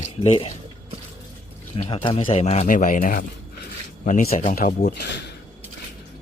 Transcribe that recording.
เละ นะครับ ถ้าไม่ใส่มาไม่ไหวนะครับ วันนี้ใส่รองเท้าบูท